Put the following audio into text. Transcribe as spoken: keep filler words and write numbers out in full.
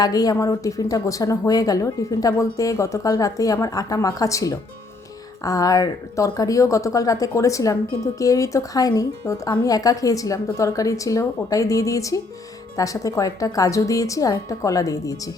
আগেই আমার ওর টিফিনটা গোছানো হয়ে গেল। টিফিনটা বলতে গতকাল রাতেই আমার আটা মাখা ছিল, আর তরকারিও গতকাল রাতে করেছিলাম, কিন্তু কেউই তো খায়নি, তো আমি একা খেয়েছিলাম। তো তরকারি ছিল ওটাই দিয়ে দিয়েছি, তার সাথে কয়েকটা কাজু দিয়েছি আর একটা কলা দিয়ে দিয়েছি।